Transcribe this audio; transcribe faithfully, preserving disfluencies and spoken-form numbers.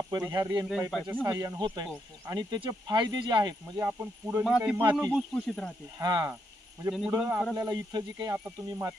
वापर ह्या rain पाईपाच्या rain पाईपने साहाय्याने होत आहे. हो, हो. आणि त्याचे फायदे जे आहेत, म्हणजे आपण पुढे जी काही माती पूर्ण माती भुसभुशीत राहते. हा, म्हणजे पुढं जेणेकरून परत- आपल्याला इथं जी काही आता तुम्ही माती.